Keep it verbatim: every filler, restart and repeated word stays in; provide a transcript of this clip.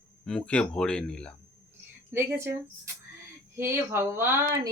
মুখে ভরে নিলাম। দেখেছো? হে ভগবান।